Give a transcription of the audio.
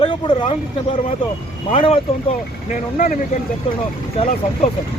వెలగపూడి రామకృష్ణ గారు మాత్రం మానవత్వంతో నేనున్నాను మీకు అని చెప్తున్నాను. చాలా సంతోషం.